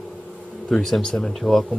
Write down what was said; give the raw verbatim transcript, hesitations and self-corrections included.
three seventy-seven two. Welcome.